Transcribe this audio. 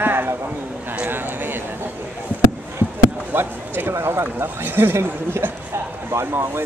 เราก็มี ไหนอ่ะยังไม่เห็นเลย วัดเช็คกำลังเขาก่อนแล้วค่อยเล่น บอสมองเว้ย